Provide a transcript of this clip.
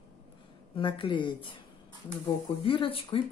Наклеить сбоку бирочку и